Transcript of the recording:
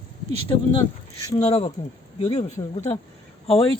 İşte bundan şunlara bakın. Görüyor musunuz? Burada havayı.